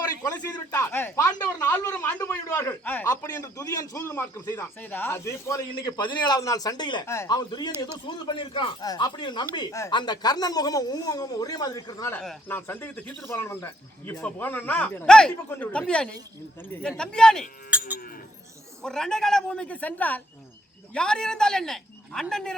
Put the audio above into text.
அவரை கொலை செய்து விட்டால் பாண்டவர் நால்வரும் ஆண்டு போய் விடுவார்கள் அப்படி என்று துதியன் சூது மார்க்கம் செய்தான். அதே போல இன்னைக்கு 17வது நாள் சண்டையில அவன் துரியன் ஏதோ சூது பண்ணிருக்கான் அப்படின்னு நம்பி அந்த கர்ணன் முகமும் உன் முகமும் ஒரே மாதிரி இருக்கிறதுனால நான் சந்தேகத்தை தீர்த்துட்டு போலான்னு வந்தேன். இப்ப போனேன்னா கண்டிப்பா கொன்று விடுவேன். தம்பியானி, என் தம்பியானி, ஒரு ரணகல பூமிக்கு சென்றால் யார் இருந்தால் என்ன, அண்ணன்.